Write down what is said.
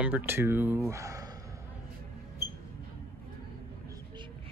Number 2.